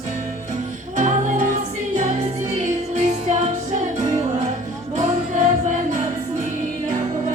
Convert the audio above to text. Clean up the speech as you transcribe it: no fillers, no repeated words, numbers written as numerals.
Але осінь, я цвіт листям ще мила, бо тебе навесні я.